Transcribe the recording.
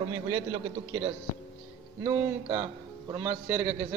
Romeo y Julieta, lo que tú quieras. Nunca, por más cerca que sea.